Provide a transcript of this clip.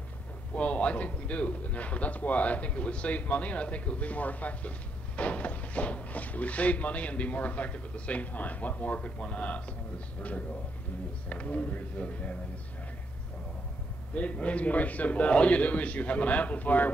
Well, I think we do, and therefore that's why I think it would save money, and I think it would be more effective. It would save money and be more effective at the same time. What more could one ask? Oh, this vertigo. Maybe It's quite simple. All you do is you have an amplifier.